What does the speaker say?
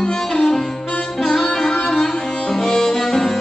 (no speech)